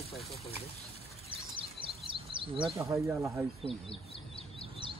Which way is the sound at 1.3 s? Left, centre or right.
Centre.